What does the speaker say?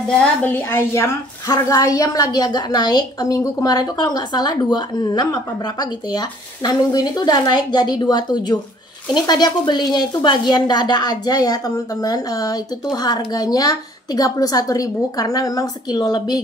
Ada beli ayam, harga ayam lagi agak naik. Minggu kemarin tuh kalau nggak salah 26 apa berapa gitu ya. Nah, minggu ini tuh udah naik jadi 27. Ini tadi aku belinya itu bagian dada aja ya teman-teman. Itu tuh harganya 31.000 karena memang sekilo lebih.